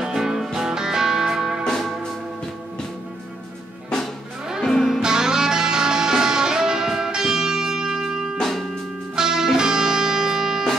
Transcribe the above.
(no speech)